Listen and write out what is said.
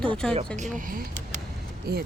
5,000원짜리. 이렇게. 예.